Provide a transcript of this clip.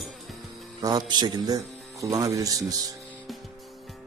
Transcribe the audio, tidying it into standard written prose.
Rahat bir şekilde kullanabilirsiniz.